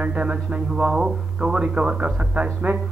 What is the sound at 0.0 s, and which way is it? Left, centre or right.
A man's voice, right.